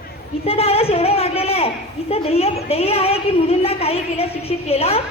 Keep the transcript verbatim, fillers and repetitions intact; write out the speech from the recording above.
हिचं धाडस एवढं वाढलेलं आहे, हिचं ध्येय ध्येय आहे की मुलींना काही केलं, शिक्षित केलं.